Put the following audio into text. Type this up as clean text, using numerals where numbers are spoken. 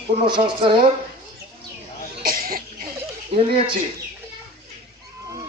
পূর্ণ সংস্কারের ইয়ে নিয়েছি।